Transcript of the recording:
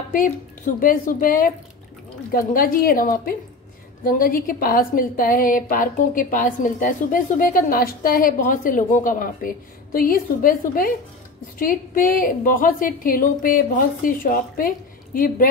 पे सुबह सुबह गंगा जी है ना, वहाँ पे गंगा जी के पास मिलता है, पार्कों के पास मिलता है। सुबह सुबह का नाश्ता है बहुत से लोगों का वहाँ पे। तो ये सुबह सुबह स्ट्रीट पे बहुत से ठेलों पे, बहुत सी शॉप पे ये ब्रेड।